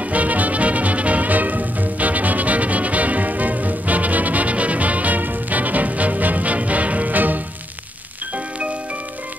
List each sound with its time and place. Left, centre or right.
0.0 s music: right